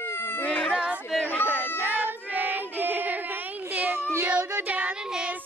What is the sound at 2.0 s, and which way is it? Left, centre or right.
Child singing, right.